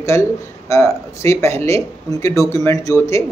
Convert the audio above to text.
से पहले उनके डॉक्यूमेंट जो थे।